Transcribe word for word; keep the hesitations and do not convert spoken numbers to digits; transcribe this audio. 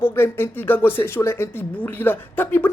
Program anti gangguan seksual lah, anti bully lah. Tapi benda